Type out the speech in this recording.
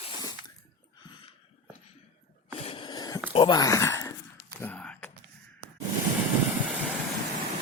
Оба! Так.